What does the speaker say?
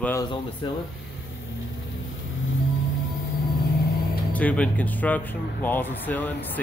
Well as on the ceiling. Tubing construction, walls and ceiling,